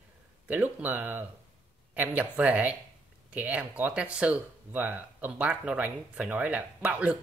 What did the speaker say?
Cái lúc mà em nhập về ấy, thì em có test sơ và âm bass nó đánh phải nói là bạo lực.